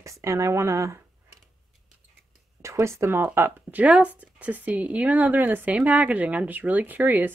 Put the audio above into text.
And I want to twist them all up just to see, even though they're in the same packaging, I'm just really curious.